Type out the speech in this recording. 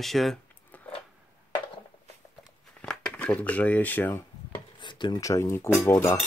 Podgrzeje się w tym czajniku woda.